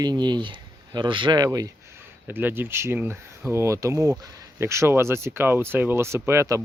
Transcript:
Синій, рожевий для дівчин. О, тому, якщо вас зацікавив цей велосипед.